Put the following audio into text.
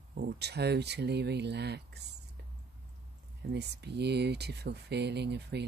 All totally relaxed. And this beautiful feeling of